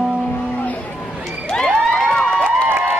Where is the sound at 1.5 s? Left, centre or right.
Centre.